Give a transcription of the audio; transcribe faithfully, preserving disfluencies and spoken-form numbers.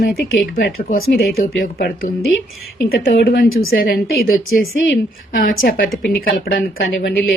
అయితే cake batter కోసం ఇదైతే ఉపయోగపడుతుంది. ఇంకా థర్డ్ వన్ చూసారంటే ఇది వచ్చేసి చపాతి పిండి కలపడానికి కానివ్వండి.